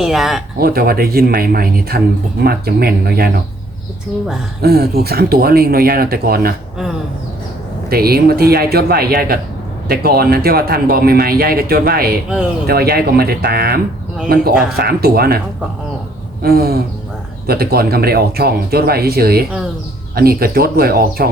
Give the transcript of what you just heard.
นะ โอ้แต่ว่าได้ยินใหม่ๆนี่ท่านมักจะแม่นเนาะยายเนาะ ถือว่า เออถูกสามตัวเลยเนาะยายเนาะแต่ก่อนนะ อืม แต่เองมาที่ยายจดไว้ยายก็แต่ก่อนนะที่ว่าท่านบอกใหม่ๆยายก็จดไว้ เออ แต่ว่ายายก็ไม่ได้ตาม มันก็ออกสามตัวนะ มันก็ออก เออ ว่า ตัวแต่ก่อนก็ไม่ได้ออกช่องจดไว้เฉย เออ ๆอันนี้ก็จดด้วยออกช่อง